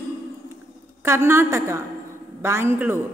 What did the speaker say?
Karnataka, Bangalore.